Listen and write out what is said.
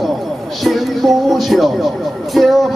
新武将，叫。